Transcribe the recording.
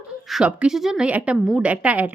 সব কিছুর জন্যই একটা মুড, একটা।